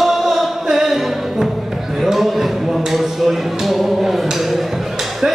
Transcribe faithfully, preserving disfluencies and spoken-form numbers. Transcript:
Tengo, pero de tu amor soy pobre.